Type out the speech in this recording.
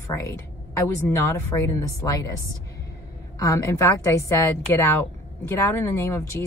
Afraid. I was not afraid in the slightest. In fact, I said, get out, get out in the name of Jesus.